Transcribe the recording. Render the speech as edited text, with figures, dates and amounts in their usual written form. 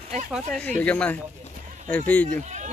É foto, é vídeo? Chega mais. É vídeo.